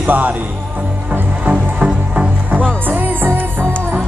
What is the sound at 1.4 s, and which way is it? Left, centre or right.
Music, right.